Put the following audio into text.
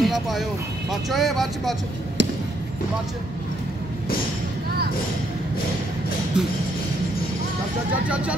نہ پائیو۔ بچ اوئے، بچ، بچ، بچ۔ چل، چل، چل، چل، چل۔